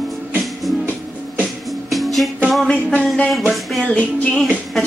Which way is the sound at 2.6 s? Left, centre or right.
Centre.